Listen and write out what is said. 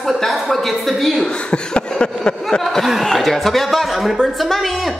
That's what gets the views. All right, you guys, hope you have fun. I'm going to burn some money.